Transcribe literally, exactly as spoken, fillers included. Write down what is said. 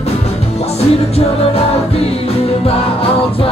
Voici le cœur de la ville bat en toi.